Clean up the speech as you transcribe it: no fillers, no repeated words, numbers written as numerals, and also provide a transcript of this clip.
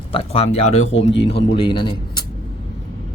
ตัดความยาวโดยโฮมยีนธนบุรีนะนี่